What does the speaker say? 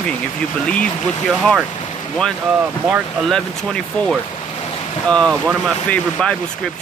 If you believe with your heart. Mark 11:24. One of my favorite Bible scriptures.